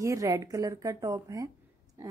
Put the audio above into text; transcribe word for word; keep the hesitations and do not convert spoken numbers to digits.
ये red colour का top है।